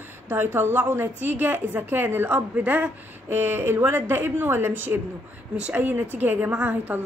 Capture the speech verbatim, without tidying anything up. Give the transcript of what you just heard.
ده هيطلعوا نتيجة إذا كان الاب ده آه، الولد ده ابنه ولا مش ابنه. مش اي نتيجة يا جماعة هيطلعوا.